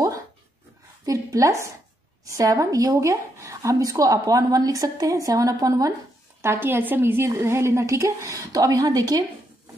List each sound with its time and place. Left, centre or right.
1.0 s a woman's voice: right
6.4 s a woman's voice: right